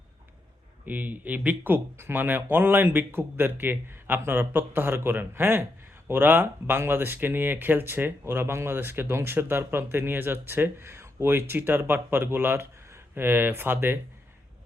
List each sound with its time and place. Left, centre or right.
0.9 s speech: right